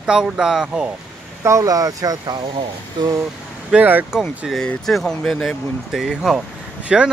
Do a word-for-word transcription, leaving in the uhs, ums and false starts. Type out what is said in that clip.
斗六吼，斗六车头吼，都欲来讲一个这方面的问题吼。是按。